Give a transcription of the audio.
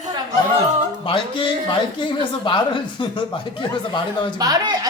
아니 말게임에서 말이 나와지고. 말을.